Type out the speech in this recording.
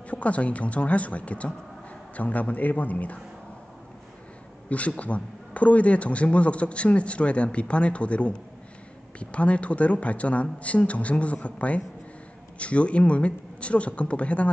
효과적인 경청을 할 수가 있겠죠? 정답은 1번입니다. 69번. 프로이드의 정신분석적 심리치료에 대한 비판을 토대로 발전한 신정신분석학파의 주요 인물 및 치료 접근법에 해당하지.